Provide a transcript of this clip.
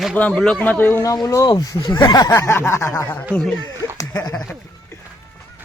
પણ બ્લોકમાં તો એવું ના બોલો.